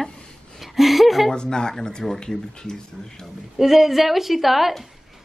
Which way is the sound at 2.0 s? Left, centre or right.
Centre.